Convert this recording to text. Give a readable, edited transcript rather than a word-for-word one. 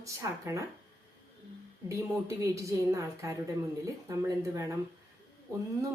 കൊച്ചാക്കണ, demotivate ചെയ്യുന്ന ആൾക്കാരുടെ മുന്നിൽ നമ്മൾ എന്ത് വേണം? ഒന്നും.